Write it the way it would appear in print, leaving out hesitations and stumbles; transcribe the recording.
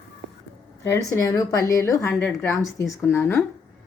Friends, నేను పల్లీలు 100 grams తీసుకున్నాను.